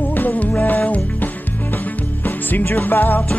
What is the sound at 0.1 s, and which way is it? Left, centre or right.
Music, left.